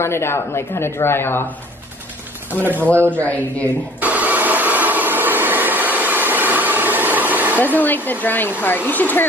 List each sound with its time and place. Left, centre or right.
0.0 s speech: left
2.5 s speech: right
3.1 s speech: centre
4.0 s a sound: right
7.6 s speech: left